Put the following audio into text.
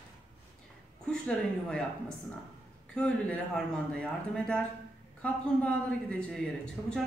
Kuşların yuva yapmasına, köylülere harmanda yardım eder, kaplumbağaları gideceği yere çabucak.